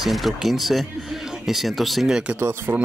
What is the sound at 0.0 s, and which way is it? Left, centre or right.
Speech, centre.